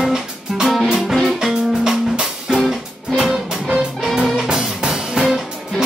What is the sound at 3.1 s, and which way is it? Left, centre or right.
Music, centre.